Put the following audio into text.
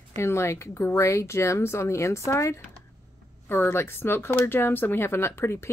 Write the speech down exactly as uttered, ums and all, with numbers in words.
And like gray gems on the inside, or like smoke color gems, and we have a pretty pink.